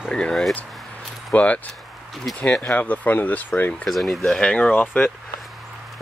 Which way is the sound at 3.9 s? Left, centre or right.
Centre.